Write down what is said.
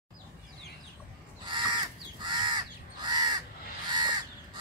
(no speech)